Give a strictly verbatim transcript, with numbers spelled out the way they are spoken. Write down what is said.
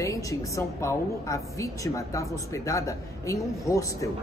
Em São Paulo, a vítima estava hospedada em um hostel.